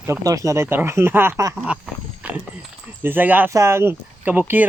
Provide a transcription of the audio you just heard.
Doctors na day taron. Bisag asang kabukira.